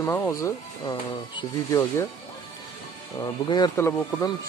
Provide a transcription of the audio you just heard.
Hozir shu videoga. Bugun ertalab o'qidim.